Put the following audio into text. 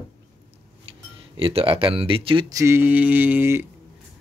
Itu akan dicuci.